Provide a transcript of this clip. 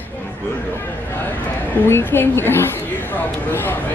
We came here.